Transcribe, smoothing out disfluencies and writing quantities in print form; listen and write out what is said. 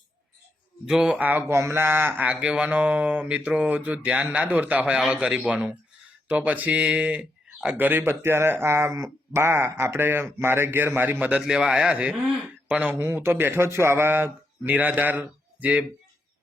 જો આ ગામના આગેવાનો મિત્રો જો ધ્યાન ના દોરતા હોય આવા ગરીબોનું, તો પછી આ ગરીબ અત્યારે આ બા આપણે મારે ઘેર મારી મદદ લેવા આવ્યા છે, પણ હું તો બેઠો જ છું આવા નિરાધાર જે.